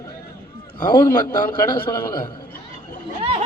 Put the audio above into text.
ಹೌದು, ಮತ್ತೆ ನಾನು ಕಡೆ ಸೊಳ ಮಗ.